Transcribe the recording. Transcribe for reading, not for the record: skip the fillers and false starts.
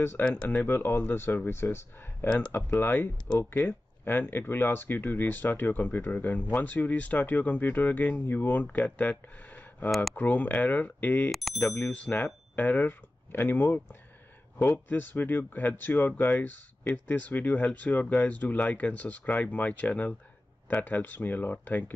And enable all the services and apply OK, and it will ask you to restart your computer again. Once you restart your computer again, you won't get that Chrome error, AWSnap error anymore. Hope this video helps you out, guys. If this video helps you out, guys, do like and subscribe my channel. That helps me a lot. Thank you.